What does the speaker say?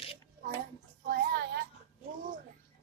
Oya, oya, oya.